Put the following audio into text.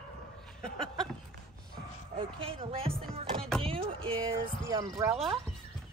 Okay, the last thing we're gonna do is the umbrella.